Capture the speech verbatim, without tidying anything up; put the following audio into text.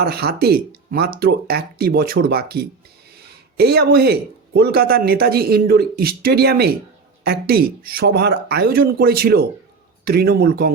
হাতে মাত্র একটি বছর বাকি। এই আবহে কলকাতার নেতাজি ইনডোর স্টেডিয়ামে একটি সভার আয়োজন করেছিল তৃণমূল কংগ্রেস।